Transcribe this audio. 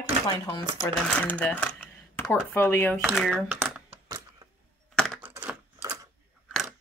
I can find homes for them in the portfolio here.